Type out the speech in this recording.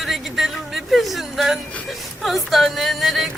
Gidelim bir peşinden. Hastaneye nereye?